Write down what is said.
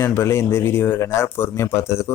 நண்பர்களே, இந்த வீடியோ நேரம் பொறுமையாக பார்த்ததுக்கு.